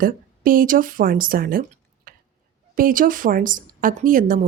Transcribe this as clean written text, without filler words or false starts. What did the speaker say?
Page of wands ആണ്. Page of wands അഗ്നി എന്ന.